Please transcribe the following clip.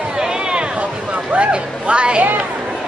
Yeah. Pokemon Black and White.